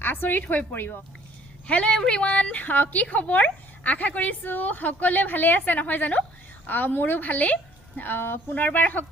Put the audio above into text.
আচৰিত হৈ পৰিব। হেল্ল' এভৰিৱান, কি খবৰ? আশা কৰিছোঁ সকলোৱে ভালেই আছে, নহয় জানো? মোৰো ভালেই। পুনৰবাৰ।